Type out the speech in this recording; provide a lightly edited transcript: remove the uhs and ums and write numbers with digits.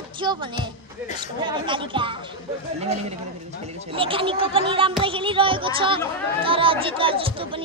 थियो भने उसको बाहिर कालिका लेखानीको पनि राम्रै खेलिरहेको छ, तर जित्ला जस्तो पनि।